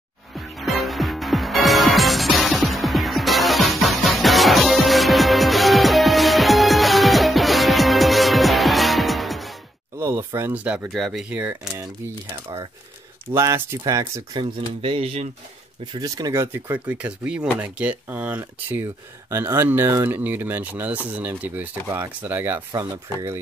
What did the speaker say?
Hello, friends, Dapper Draby here, and we have our last two packs of Crimson Invasion, which we're just going to go through quickly because we want to get on to an unknown new dimension. Now, this is an empty booster box that I got from the pre-release.